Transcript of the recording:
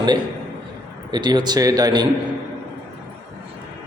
এটি হচ্ছে ডাইনিং।